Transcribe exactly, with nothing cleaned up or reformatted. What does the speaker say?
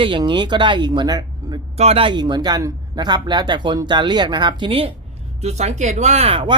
ยกอย่างนี้ก็ได้อีกเหมือนนะ ก็ได้อีกเหมือนกันนะครับ แล้วแต่คนจะเรียกนะครับ ทีนี้จุดสังเกตว่าว่า